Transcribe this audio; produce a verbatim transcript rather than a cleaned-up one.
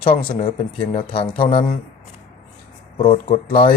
ช่องเสนอเป็นเพียงแนวทางเท่านั้น โปรดกดไล